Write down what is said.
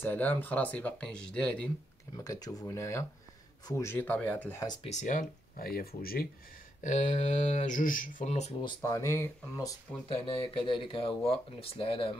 سلام. خراسي باقيين جدادين كما كتشوفوا هنايا. فوجي طبيعة الحال spécial، ها هي فوجي. جوج في النص الوسطاني، النص pointe هنايا كذلك ها هو نفس العلامة.